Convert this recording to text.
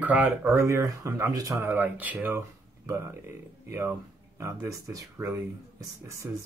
Cried earlier. I'm just trying to like chill, but yo, this really, this is.